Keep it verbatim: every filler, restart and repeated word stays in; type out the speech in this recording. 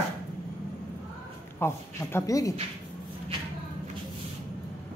आओ मट्ठा पिएगी?